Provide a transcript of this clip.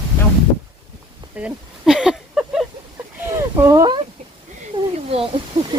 เอา ตื่น โอ้ย คือวง